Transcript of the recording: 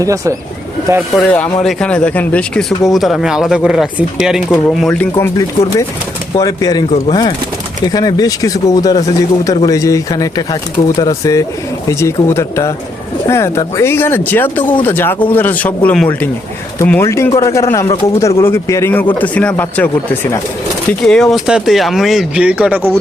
ঠিক আছে। তারপরে আমার এখানে দেখেন বেশ কিছু কবুতর আমি আলাদা করে রাখছি, পেয়ারিং করব, মোল্টিং কমপ্লিট করবে পরে পেয়ারিং করব। হ্যাঁ, এখানে বেশ কিছু কবুতর আছে, যে কবুতরগুলো এই যে এইখানে একটা খাকি কবুতর আছে, এই যে এই কবুতরটা, হ্যাঁ। তারপর এইখানে যত কবুতর যা কবুতর আছে সবগুলো মোল্টিংয়ে। তো মোল্টিং করার কারণে আমরা কবুতরগুলোকে পেয়ারিংও করতেছি না, বাচ্চাও করতেছি না। ঠিক এই অবস্থাতে আমি যে কটা কবুতর।